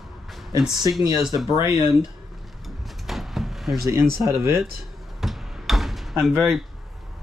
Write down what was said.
Insignia is the brand. There's the inside of it. I'm very